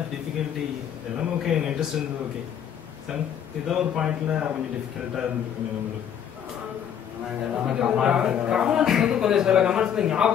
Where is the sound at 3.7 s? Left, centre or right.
Centre.